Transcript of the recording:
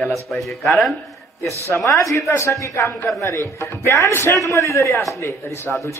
द्यायलाच पाहिजे, कारण ते समाज हितासाठी काम करणारे पॅन्ट शर्ट मध्ये जरी असले तरी साधूचे.